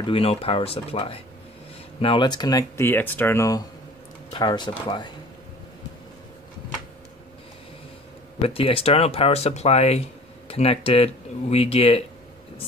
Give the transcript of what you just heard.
Arduino power supply. Now let's connect the external power supply. With the external power supply connected, we get